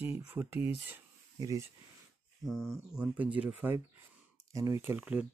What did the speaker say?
40 is, it is 1.05, and we calculate.